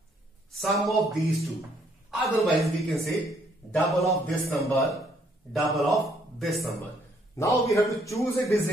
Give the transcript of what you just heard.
Sum of these two. Otherwise, we can say double of this number, double of this number. Now we have to choose a digit.